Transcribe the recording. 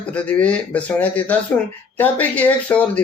पथदिवे बसवण्यात येत असून त्यापैकी एक सौर.